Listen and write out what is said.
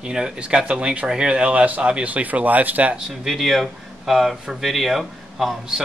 You know, it's got the links right here, the LS obviously for LiveStats and video for video.